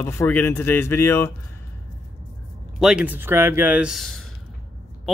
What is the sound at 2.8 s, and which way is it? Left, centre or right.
Speech, centre.